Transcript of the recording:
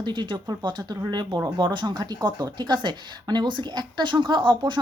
দুইটির যোগফল 75 হলে বড় বড় সংখ্যাটি কত? ঠিক আছে, মানে বলছে কি একটা সংখ্যা অপর।